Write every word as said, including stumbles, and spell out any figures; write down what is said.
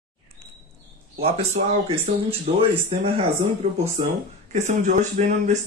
Olá pessoal, questão vinte e dois, tema razão e proporção. Questão de hoje vem na Universidade.